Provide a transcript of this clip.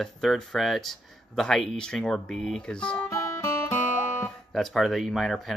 The third fret of the high E string or B, because that's part of the E minor.